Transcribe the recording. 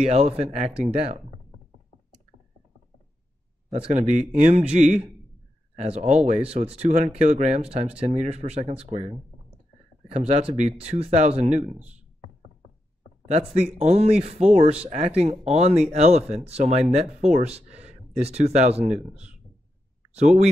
Elephant acting down? That's going to be mg, as always, so it's 200 kilograms times 10 meters per second squared. It comes out to be 2,000 newtons. That's the only force acting on the elephant, so my net force is 2,000 newtons. So what we